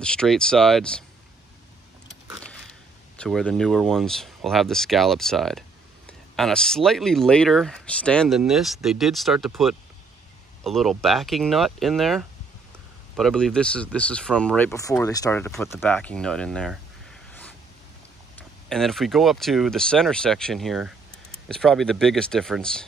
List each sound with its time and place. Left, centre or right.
0.0 s speech: centre
2.2 s biting: centre
3.2 s speech: centre
17.3 s a sound: centre
18.7 s speech: centre